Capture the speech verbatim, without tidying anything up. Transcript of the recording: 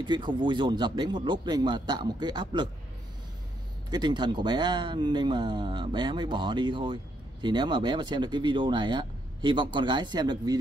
Chuyện không vui dồn dập đến một lúc nên mà tạo một cái áp lực cái tinh thần của bé nên mà bé mới bỏ đi thôi. Thì nếu mà bé mà xem được cái video này á, hy vọng con gái xem được video.